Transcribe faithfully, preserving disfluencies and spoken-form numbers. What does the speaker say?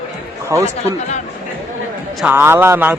Housefull చాలా నాకు.